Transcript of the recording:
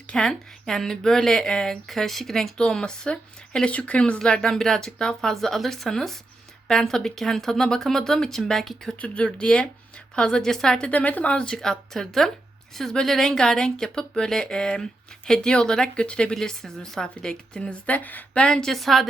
Yani böyle karışık renkte olması, hele şu kırmızılardan birazcık daha fazla alırsanız, ben tabii ki hani tadına bakamadığım için belki kötüdür diye fazla cesaret edemedim, azıcık attırdım. Siz böyle rengarenk yapıp böyle hediye olarak götürebilirsiniz misafirliğe gittiğinizde. Bence sade.